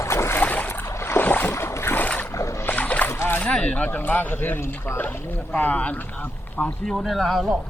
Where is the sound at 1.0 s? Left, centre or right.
Left.